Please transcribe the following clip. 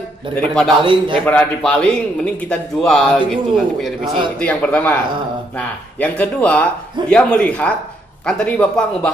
Daripada dipaling, ya. Daripada dipaling, mending kita jual gitu, Nanti dulu. Nanti punya revisi. Itu yang pertama. Nah, yang kedua, dia melihat kan tadi Bapak ngebahas.